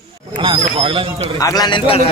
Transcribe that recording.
ಅಣ್ಣ, ಸ್ವಲ್ಪ ಅಗಲ ನಿಂತ್ಕೊಳ್ರಿ. ಆಗ್ಲಾ ನಿಂತ್ಕೊಳ್ರಿ.